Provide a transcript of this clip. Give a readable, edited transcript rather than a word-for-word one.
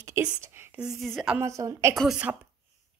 Ist. Das ist diese Amazon Echo Sub.